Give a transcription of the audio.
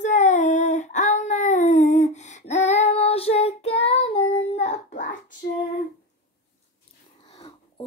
Al ne, ne može kamen da plače.